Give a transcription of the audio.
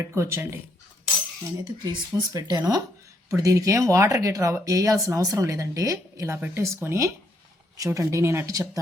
పెట్టుకోవచ్చండి. నేనైతే 3 స్పూన్స్ పెట్టాను. ఇప్పుడు దీనికి ఏం వాటర్ గిటర్ వేయాల్సిన అవసరం లేదండి. ఇలా పెట్టేసుకొని చూడండి, నేను అట్టు చెప్తాను.